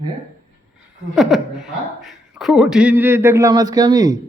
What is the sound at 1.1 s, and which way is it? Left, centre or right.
A woman's voice, centre.